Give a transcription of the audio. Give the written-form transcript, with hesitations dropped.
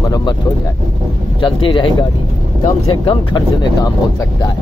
मरम्मत हो जाए, चलती रहे गाड़ी, कम से कम खर्च में काम हो सकता है।